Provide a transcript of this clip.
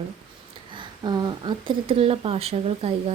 അത്തരത്തിലുള്ള ഭാഷകൾ കൈകാര്യം.